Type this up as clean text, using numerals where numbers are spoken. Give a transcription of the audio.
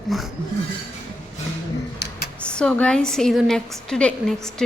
So guys, ಇದು next day.